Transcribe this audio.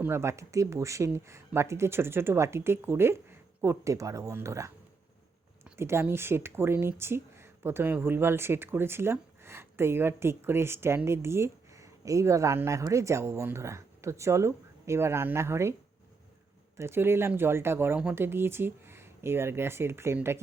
তোমরা বাটিতে বসে, বাটিতে ছোটো ছোটো বাটিতে করে করতে পারো বন্ধুরা। এটা আমি সেট করে নিচ্ছি। প্রথমে ভুলভাল সেট করেছিলাম, তো এইবার ঠিক করে স্ট্যান্ডে দিয়ে এইবার রান্নাঘরে যাব বন্ধুরা। তো চলো এবার রান্নাঘরে তো চলে এলাম, জলটা গরম হতে দিয়েছি। এবার গ্যাসের ফ্লেমটাকে।